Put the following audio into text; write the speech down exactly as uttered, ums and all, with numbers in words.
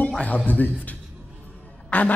I have believed. And